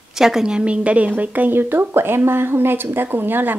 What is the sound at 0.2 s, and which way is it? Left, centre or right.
A woman's voice, centre.